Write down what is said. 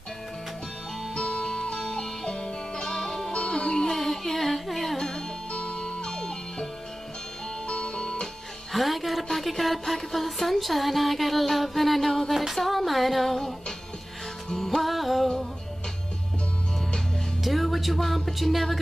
Oh, yeah, yeah, yeah. I got a pocket full of sunshine. I got a love and I know that it's all mine. Oh, whoa. Do what you want, but you never.